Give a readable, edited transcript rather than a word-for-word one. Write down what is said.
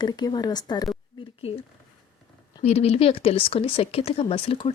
దగ్గరికి వారు వస్తారు. వీరి విలువ తెలుసుకొని సఖ్యతగా మసులుకోవడం.